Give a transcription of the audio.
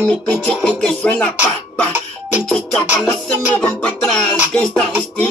Mi pinche que suena pa, pa. Pinches chavalas se me van pa' atrás. Gangsta estilo.